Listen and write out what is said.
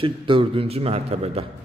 4-cü mərtəbədə.